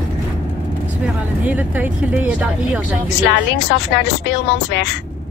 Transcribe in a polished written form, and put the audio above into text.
Het is weer al een hele tijd geleden dat we hier zijn geweest. Sla linksaf naar de Speelmansweg.